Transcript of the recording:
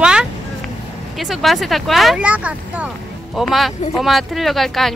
와? 계속 버스 탈 거야? 올라갔어. 엄마 틀려갈까?